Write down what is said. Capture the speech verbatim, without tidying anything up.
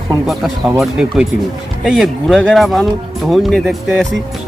কোন কথা সবার দিয়ে কইতিনি। এই যে ঘুরে গেরা মানুষ হইনে দেখতে আসি।